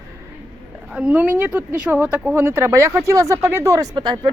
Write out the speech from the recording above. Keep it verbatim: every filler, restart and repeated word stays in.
Ну, мені тут нічого такого не треба. Я хотіла за помідори спитати.